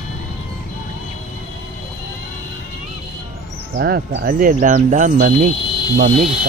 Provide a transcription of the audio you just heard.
कहाँ अरे दाम दाम मम्मी मम्मी।